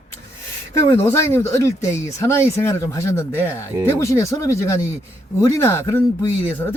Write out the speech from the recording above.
그리고 우리 노사장님도 어릴 때 이 사나이 생활을 좀 하셨는데 예. 대구 시내 선후배 지간 이 의리나 그런 부위에 대해서는.